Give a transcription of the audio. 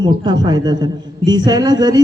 मोठा फायदा झाला. दिसायला जरी.